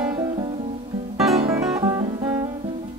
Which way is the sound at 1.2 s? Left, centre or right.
Centre.